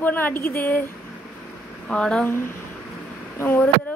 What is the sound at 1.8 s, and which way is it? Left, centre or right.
Speech, centre.